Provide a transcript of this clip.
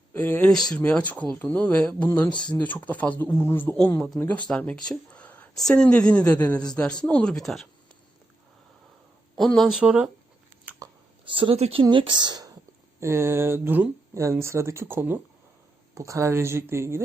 Eleştirmeye açık olduğunu ve bunların sizin de çok da fazla umurunuzda olmadığını göstermek için senin dediğini de deneriz dersin, olur biter. Ondan sonra sıradaki next durum, yani sıradaki konu bu karar vericilikle ilgili.